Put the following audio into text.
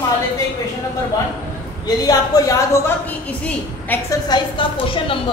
मान लेते हैं इक्वेशन नंबर 1। यदि आपको याद होगा कि इसी एक्सरसाइज का क्वेश्चन नंबर